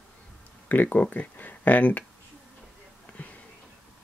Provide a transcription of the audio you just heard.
Click OK. And